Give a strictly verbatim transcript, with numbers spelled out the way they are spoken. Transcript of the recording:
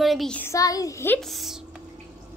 Gonna be side hits.